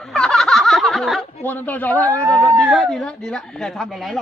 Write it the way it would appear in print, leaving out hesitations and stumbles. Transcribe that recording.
ua no ntau zaus ดีแล้ว ดีแล้ว ดีแล้ว แต่ทำหลายๆ ร